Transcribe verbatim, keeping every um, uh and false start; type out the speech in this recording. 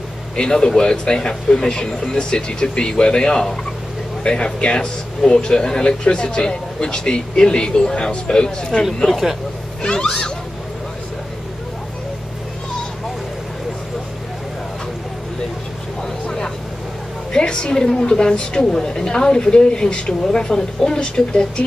In other words, they have permission from the city to be where they are. They have gas, water and electricity, which the illegal houseboats do not. Rechts zien we de Montelbaanstoren, een oude verdedigingstoren waarvan het onderstuk dateert.